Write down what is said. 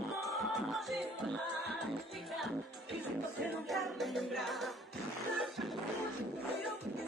Longe vai ficar. E se você não quer lembrar.